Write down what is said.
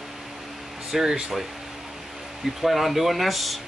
Seriously, you plan on doing this?